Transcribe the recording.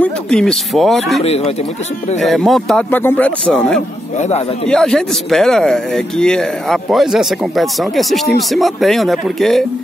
Muitos times fortes. Surpresa, vai ter muita surpresa. Montado para a competição, né? Verdade. E a gente espera que após essa competição que esses times se mantenham, né? Porque